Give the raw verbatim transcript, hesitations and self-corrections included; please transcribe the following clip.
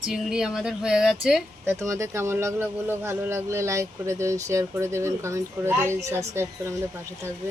চিংড়ি আমাদের হয়ে গেছে। তা তোমাদের কেমন লাগলো বলো, ভালো লাগলে লাইক করে দেবেন, শেয়ার করে দেবেন, কমেন্ট করে দেবেন, সাবস্ক্রাইব করে আমাদের পাশে থাকবেন।